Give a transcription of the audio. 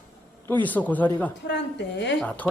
또 있어, 고사리가. 토란대. 아,